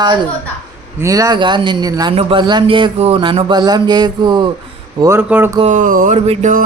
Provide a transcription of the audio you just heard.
కాదు. నీలాగా నన్ను బదలాం చేయకు, నన్ను బదలాం చేయకు, ఓరు కొడుకు ఓరు బిడ్డో.